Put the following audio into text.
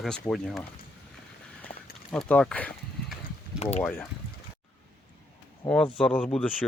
Господнього. Отак буває. От зараз буде ще.